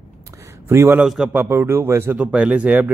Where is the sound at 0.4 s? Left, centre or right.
Right.